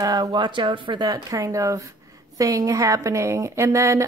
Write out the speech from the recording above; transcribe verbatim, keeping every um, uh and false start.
Uh, watch out for that kind of thing happening. And then